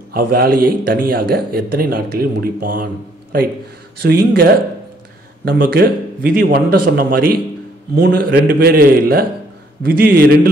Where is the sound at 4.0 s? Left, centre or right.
Right.